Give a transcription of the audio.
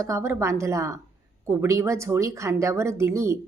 मस्तकावर बांधला. कुबडी व झोळी खांद्यावर दिली.